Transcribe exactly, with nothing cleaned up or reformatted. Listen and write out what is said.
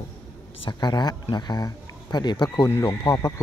สักการะนะคะ พระเดชพระคุณหลวงพ่อพระครู